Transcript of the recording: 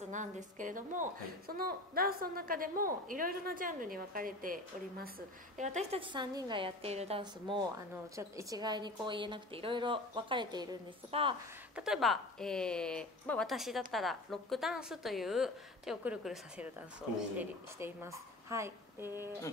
なんですけれども、そのダンスの中でもいろいろなジャンルに分かれております。で、私たち3人がやっているダンスもちょっと一概にこう言えなくて、いろいろ分かれているんですが、例えば、私だったらロックダンスという手をくるくるさせるダンスをしています。はい。で、